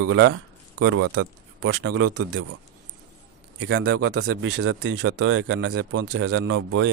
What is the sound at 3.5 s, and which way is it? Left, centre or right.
Speech, right.